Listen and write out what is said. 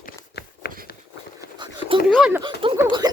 Там реально, там крокодил.